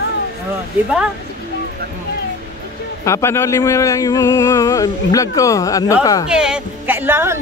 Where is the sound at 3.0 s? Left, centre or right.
Centre.